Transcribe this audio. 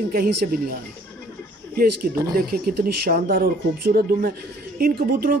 कहीं से भी नहीं आ रही। ये इसकी दुम देखें कितनी शानदार और खूबसूरत दुम है। इन कबूतरों।